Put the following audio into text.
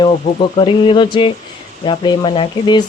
એવો ભૂકો કરી લીધો છે. આપણે એમાં નાખી દઈશું.